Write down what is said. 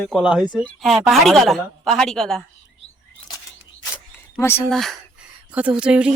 কলা হয়েছে। হ্যাঁ, পাহাড়ি কলা, পাহাড়ি কলা। মাশাআল্লাহ, কত উঁচু উঠে।